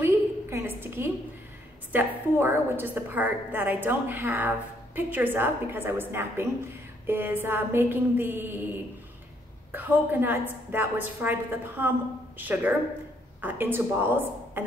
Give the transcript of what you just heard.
Kind of sticky. Step 4, which is the part that I don't have pictures of because I was napping, is making the coconut that was fried with the palm sugar into balls and